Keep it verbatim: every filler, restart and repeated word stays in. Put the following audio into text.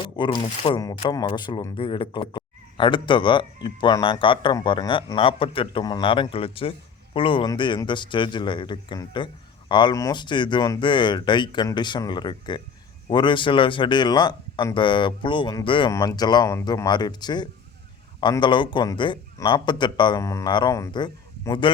ஒரு முப்பது மூட்டை மகசூல் வந்து எடுக்கலாம். அடுத்ததாக இப்போ நான் காட்டுறேன் பாருங்கள், நாற்பத்தெட்டு மணி நேரம் கழித்து புழு வந்து எந்த ஸ்டேஜில் இருக்குன்ட்டு. ஆல்மோஸ்ட் இது வந்து டை கண்டிஷனில் இருக்குது. ஒரு சில செடியெல்லாம் அந்த புழு வந்து மஞ்சளாக வந்து மாறிடுச்சு. அந்தளவுக்கு வந்து நாற்பத்தெட்டாவது மணி நேரம் வந்து முதல்.